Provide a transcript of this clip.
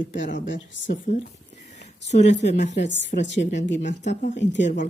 Bərabər 0. Surət və məxrəci sıfıra çevirən qiymət tapaq. İnterval.